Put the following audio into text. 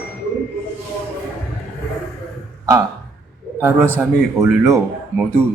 아, 8월 3일 오늘로 모두.